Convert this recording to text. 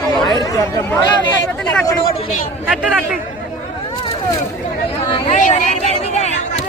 തട്ട് തട്ട്.